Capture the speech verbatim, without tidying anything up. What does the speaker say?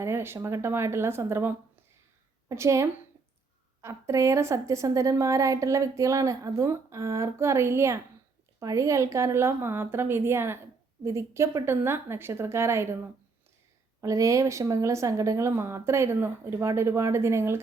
വളരെ വിഷമഘട്ടമായിട്ടുള്ള സന്ദർഭം. പക്ഷേ അത്രയേറെ സത്യസന്ധന്മാരായിട്ടുള്ള വ്യക്തികളാണ്. അതും ആർക്കും അറിയില്ല. പഴി കേൾക്കാനുള്ള മാത്രം വിധിയാണ് വിധിക്കപ്പെട്ടുന്ന നക്ഷത്രക്കാരായിരുന്നു. വളരെ വിഷമങ്ങളും സങ്കടങ്ങളും മാത്രമായിരുന്നു ഒരുപാട് ഒരുപാട് ദിനങ്ങൾ.